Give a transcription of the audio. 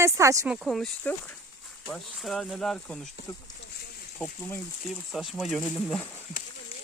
Ne saçma konuştuk? Başka neler konuştuk? Toplumun gittiği bu saçma yönelimle.